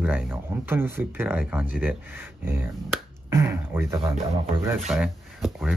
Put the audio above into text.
ぐらいの本当に薄っぺらい感じで、折りたたんで、まあこれぐらいですかね。これ。